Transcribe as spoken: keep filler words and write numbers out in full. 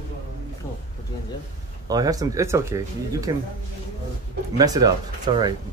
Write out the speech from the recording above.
Oh, put you in jail. Oh, I have some. It's okay. You, you can mess it up. It's all right.